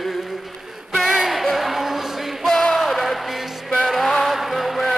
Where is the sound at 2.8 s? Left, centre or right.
Centre.